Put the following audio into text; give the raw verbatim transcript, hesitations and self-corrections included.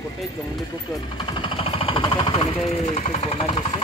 গোটেই জংলী বুকত তেনেকৈ তেনেকৈ এইটো বনাই লৈছে।